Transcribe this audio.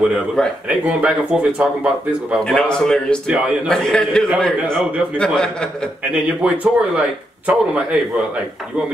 Whatever. Right. And they going back and forth and talking about this, about And that was hilarious too. Yeah, no, yeah. That was definitely funny. And then your boy Tory like told him like, hey, bro, like you want me